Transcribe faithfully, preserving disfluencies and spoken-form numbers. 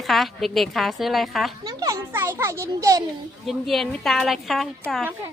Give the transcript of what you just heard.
คะเด็กๆคะซื้ออะไรคะ น้ำแข็งใสค่ะเย็น เย็นๆมิตาอะไรคะมิตา น้ำแข็ง